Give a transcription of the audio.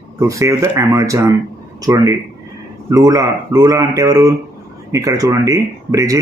To save the Amazon. చూడండి, Lula అంటే ఎవరు? ఇక్కడ చూడండి, బ్రెజిల్.